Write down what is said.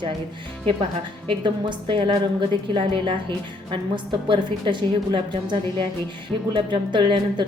आहेत. हे पहा, एकदम मस्त याला रंग देखील आलेला आहे आणि मस्त परफेक्ट असे हे गुलाबजाम झालेले आहे. हे गुलाबजाम तळल्यानंतर.